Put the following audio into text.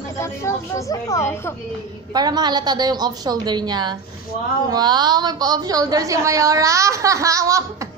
Para mahalata daw yung off-shoulder niya. Wow! Wow, may pa-off-shoulder si Mayora! Wow!